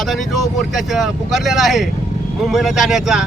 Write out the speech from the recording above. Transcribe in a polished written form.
दादांनी जो मोर्चा पुकारलेला आहे मुंबईला जाण्याचा.